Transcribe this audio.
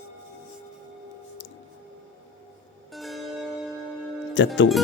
จตุ